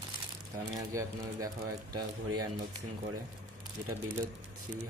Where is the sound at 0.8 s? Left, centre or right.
Centre.